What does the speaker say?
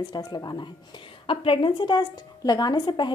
Test लगाना है। अब प्रेगनेंसी टेस्ट लगाने से पहले।